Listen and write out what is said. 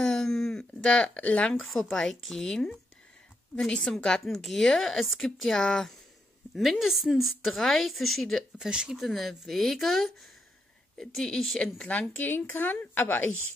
da lang vorbeigehen, wenn ich zum Garten gehe. Es gibt ja mindestens drei verschiedene Wege, die ich entlang gehen kann, aber ich